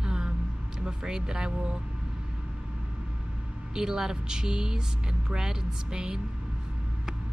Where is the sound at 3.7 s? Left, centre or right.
Centre.